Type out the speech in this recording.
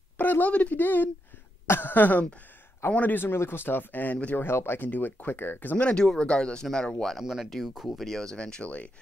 But I'd love it if you did. I want to do some really cool stuff, and with your help, I can do it quicker. Because I'm going to do it regardless, no matter what. I'm going to do cool videos eventually.